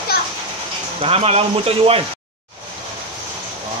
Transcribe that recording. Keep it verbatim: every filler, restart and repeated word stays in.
តែហាមកឡើងមួយទឹកយូរហើយ។